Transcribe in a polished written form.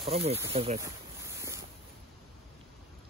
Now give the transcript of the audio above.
Пробую показать.